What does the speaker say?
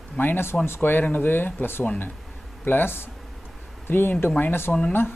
Minus 1 square என்னது? Plus 1 plus 3 into minus 1ன்னா.